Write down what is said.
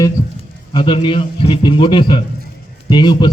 आदरणीय श्री तिनगोटे सर तेही उपस्थित.